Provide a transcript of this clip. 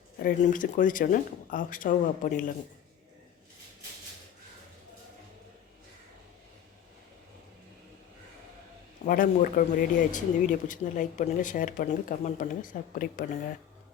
2 நிமிஷம் கொதிச்சோன்னே stove off பண்ணிடலாங்க. வடை மோர் குழம்பு ரெடி ஆயிடுச்சு. இந்த வீடியோ பிடிச்சிருந்தா லைக் பண்ணுங்கள், ஷேர் பண்ணுங்கள், கமெண்ட் பண்ணுங்கள், சப்ஸ்கிரைப் பண்ணுங்கள்.